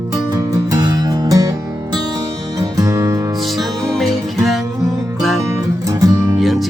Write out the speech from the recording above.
ฉันไม่แข็งแกร่ง อย่างที่